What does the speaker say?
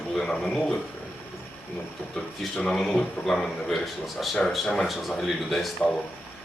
Були на минулих, ну, тобто ті, що на минулих, проблеми не вирішилися, а ще менше взагалі людей стало.